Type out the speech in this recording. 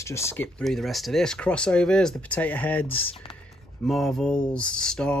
Just skip through the rest of this. Crossovers, the Potato Heads, Marvels, Star